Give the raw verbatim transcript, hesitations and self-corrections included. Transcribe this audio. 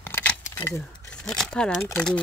아주 새파란 돌미나리.